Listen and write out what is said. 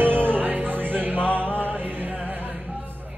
Roses in my hand.